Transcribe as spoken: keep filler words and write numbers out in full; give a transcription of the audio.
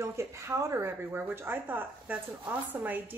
Don't get powder everywhere, which I thought that's an awesome idea.